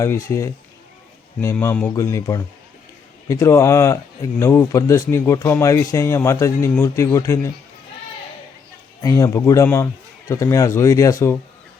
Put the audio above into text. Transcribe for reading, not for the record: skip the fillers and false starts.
આવી છે ને મા મોગલની પણ. મિત્રો, આ એક નવું પ્રદર્શની ગોઠવવામાં આવી છે અહીંયા માતાજીની મૂર્તિ ગોઠવીને અહીંયા ભગુડામાં. તો તમે આ જોઈ રહ્યા છો.